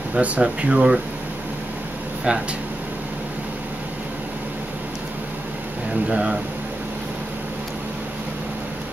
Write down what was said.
That's a pure fat. And